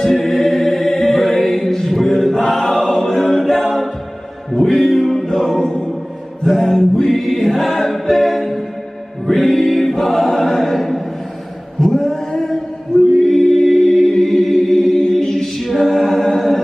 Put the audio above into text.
It rains, without a doubt, we'll know that we have been revived when we shall.